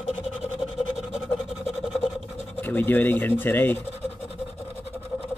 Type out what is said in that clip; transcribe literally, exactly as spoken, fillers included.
Can we do it again today?